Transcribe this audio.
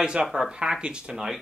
Up our package tonight.